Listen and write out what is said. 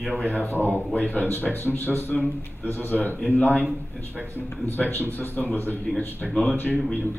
Here we have our wafer inspection system. This is an inline inspection system with a leading edge technology. We